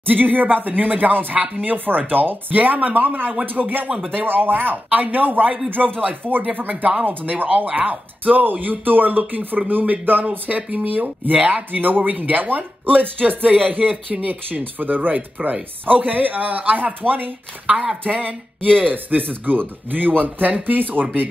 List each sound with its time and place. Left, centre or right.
0.0 s speech: right
5.8 s speech: right
6.5 s speech: right
11.4 s speech: right
11.8 s speech: right